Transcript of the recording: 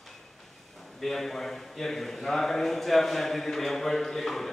2.1 metre. નળાકારની ઊંચાઈ આપણે આપી દીધી 2.1 મીટર.